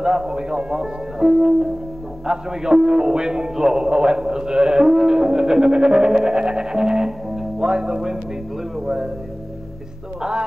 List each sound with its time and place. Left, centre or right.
0.0 s a man's voice: centre